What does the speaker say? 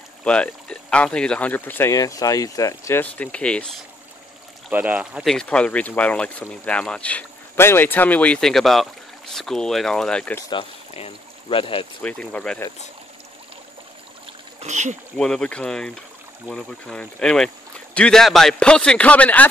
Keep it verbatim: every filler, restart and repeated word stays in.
But I don't think it's a hundred percent yet, so I use that just in case. But uh, I think it's part of the reason why I don't like swimming that much. But anyway, tell me what you think about school and all that good stuff. And redheads. What do you think about redheads? One of a kind. One of a kind. Anyway, do that by posting, comment,